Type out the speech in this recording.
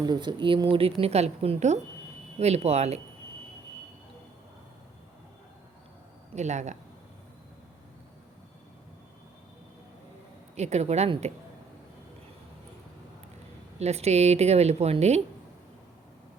ఈ మూడింటిని కలుపుకుంటూ వెళ్ళిపోవాలి ఇలాగా. ఇక్కడ కూడా అంతే, ఇలా స్ట్రైట్గా వెళ్ళిపోండి.